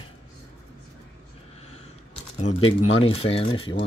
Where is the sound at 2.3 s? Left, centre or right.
Left.